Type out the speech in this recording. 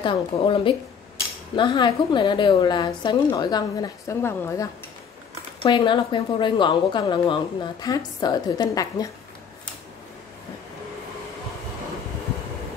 Cần của Olympic. Nó hai khúc này nó đều là xoắn nổi gân thế này, xoắn vòng nổi gân. Khoen nó là khoen phô rơi, ngọn của cần là ngọn tháp sợi thủy tinh đặc nha.